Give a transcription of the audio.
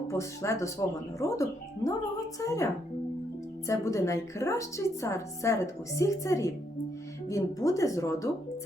Пошле до свого народу нового царя. Це буде найкращий цар серед усіх царів. Він буде з роду.